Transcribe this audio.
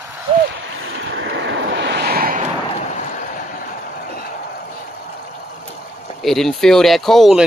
It didn't feel that cold.